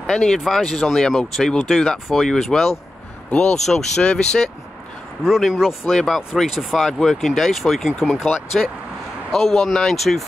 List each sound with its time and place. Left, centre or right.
0.0 s speech: centre
3.3 s speech: centre
5.2 s speech: centre